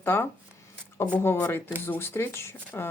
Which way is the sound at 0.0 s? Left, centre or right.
Left.